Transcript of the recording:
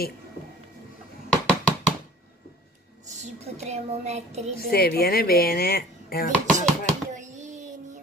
Ci potremmo mettere se viene bene dei cetriolini.